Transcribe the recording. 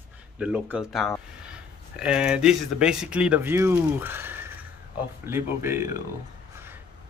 The local town. And this is basically the view of Libreville.